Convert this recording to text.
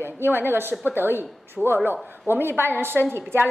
因为那个是不得已除恶漏。我们一般人身体比较。